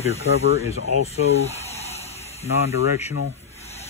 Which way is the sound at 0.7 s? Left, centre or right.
Left.